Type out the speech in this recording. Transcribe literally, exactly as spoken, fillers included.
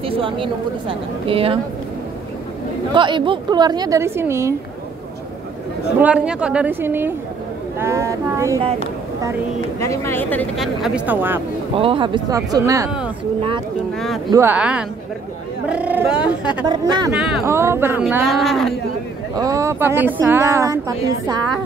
Si suami nunggu di sana. Iya. Kok ibu keluarnya dari sini? Keluarnya kok dari sini? Dari dari dari mana ya? Tadi kan habis tawaf. Oh, habis tawaf sunat. Oh, Sunat. Sunat. Duaan. Ber, ber berenam. Oh, berenam. Oh, Saya papisah. Ketinggalan, papisah.